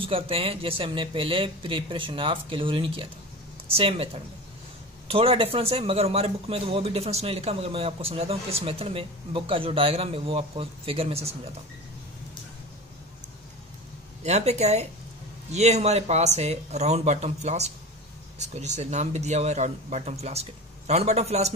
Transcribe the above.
करते हैं जैसे हमने पहले preparation of chlorine किया था, सेम मेथड में। थोड़ा डिफरेंस है, मगर हमारे बुक में तो वो भी डिफरेंस नहीं लिखा, मगर मैं आपको समझाता हूँ किस मेथड में। बुक का जो डायग्राम है वो आपको फिगर में से समझाता हूँ। यहाँ पे क्या है, ये हमारे पास है round bottom flask, इसको जिसे नाम भी दिया हुआ है round bottom flask. Round bottom flask।